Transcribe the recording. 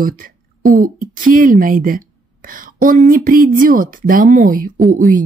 U kelmaydi. Он не придет домой. U.